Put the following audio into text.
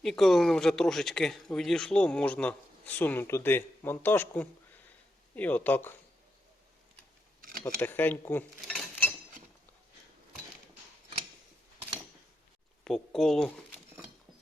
І коли воно вже трошечки відійшло, можна всунути туди монтажку і отак потихеньку по колу.